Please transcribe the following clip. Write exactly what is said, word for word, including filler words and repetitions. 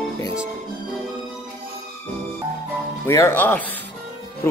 Yes. We are off.